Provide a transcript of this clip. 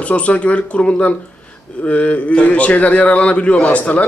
Sosyal Güvenlik Kurumu'ndan şeyler yararlanabiliyor mu hastalar?